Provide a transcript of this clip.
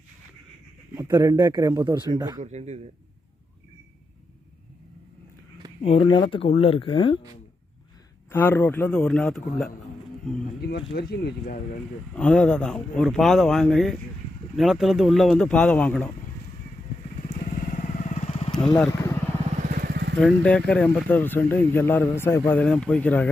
மொத்தம் 2 acre 81 சென்டா? 81 send இது. ஒரு நிலத்துக்கு உள்ளே இருக்குது. தார் ரோட்லேருந்து ஒரு நிலத்துக்கு உள்ளே. 5 மரத்து வரிசைன்னு வச்சுக்க. அதில் வந்து அதான் அதான் ஒரு பாதை வாங்கி நிலத்துலேருந்து உள்ளே வந்து பாதை வாங்கணும். நல்லா இருக்குது. 2 ஏக்கர் 81 சென்ட். இங்கே எல்லோரும் விவசாய பாதையில தான் போய்க்கிறாங்க.